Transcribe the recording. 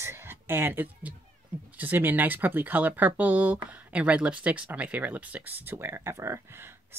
And it just gave me a nice purpley color. Purple and red lipsticks are my favorite lipsticks to wear ever.